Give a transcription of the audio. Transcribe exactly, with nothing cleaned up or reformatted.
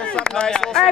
All right.